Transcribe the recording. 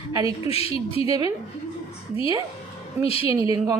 আর একটু সিদ্ধি দেবেন, দিয়ে মিশিয়ে নিলেন।